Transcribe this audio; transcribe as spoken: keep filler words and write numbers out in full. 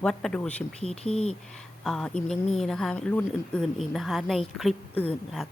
วัดประดู่ฉิมพีที่ เอ่ออิ่มยังมีนะคะ รุ่นอื่น ๆ อีกนะคะ ในคลิปอื่นค่ะ